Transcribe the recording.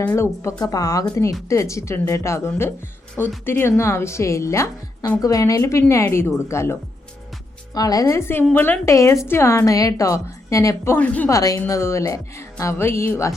ഉപ്പൊക്കെ പാകത്തിന് ഇട്ട് വെച്ചിട്ടുണ്ട് കേട്ടോ. അതുകൊണ്ട് ഒത്തിരി ഒന്നും ആവശ്യമില്ല. നമുക്ക് വേണേൽ പിന്നെ ആഡ് ചെയ്ത് കൊടുക്കാമല്ലോ. വളരെ സിമ്പിളും ടേസ്റ്റുമാണ് കേട്ടോ, ഞാൻ എപ്പോഴും പറയുന്നത് പോലെ. അപ്പോൾ ഈ